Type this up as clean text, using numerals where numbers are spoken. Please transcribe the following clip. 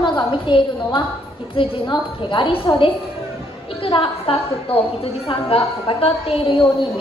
が見ているのは羊の毛刈りショーです。いくらスタッフと羊さんが戦っているように見